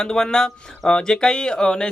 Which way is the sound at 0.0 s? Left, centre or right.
Centre.